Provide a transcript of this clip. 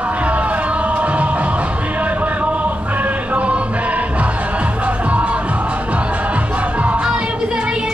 Allez, vous avez.